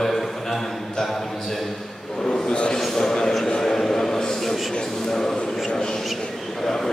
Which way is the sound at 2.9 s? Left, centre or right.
Centre.